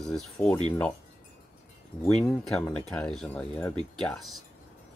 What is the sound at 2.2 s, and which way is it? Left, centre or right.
Speech, centre.